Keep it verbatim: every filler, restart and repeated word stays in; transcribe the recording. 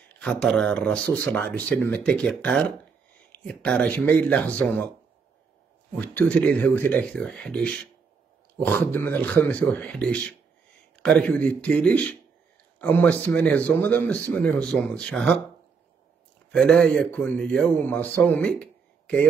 خاطر الرسول صلى الله عليه وسلم تاكي قار يقارش ما إلا هزومض وتوثري ذهو ثلاث وحليش وخدم ذا الخدمة وحليش قارك ودي التيليش أما السمانه الزومض أما السمانه الزومض شها. فلا يكن يوم صومك.